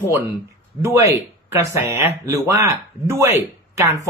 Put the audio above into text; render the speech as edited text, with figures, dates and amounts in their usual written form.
ลด้วยกระแสหรือว่าด้วยการ